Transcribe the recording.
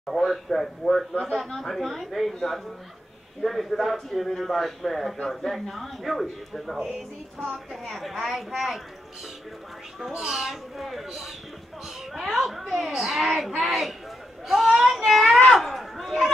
Horse that's worth nothing. I mean, it's named nothing. Jenny Sadowski and Mini Bar Smash on deck. Huey is in the hole. Easy, talk to him. Hey, hey. Go on. Help him! Hey, hey. Go on now! Get